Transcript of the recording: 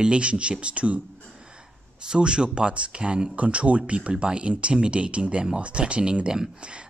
Relationships too. Sociopaths can control people by intimidating them or threatening them.